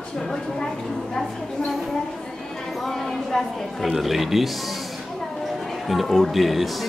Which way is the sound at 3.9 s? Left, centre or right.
Centre.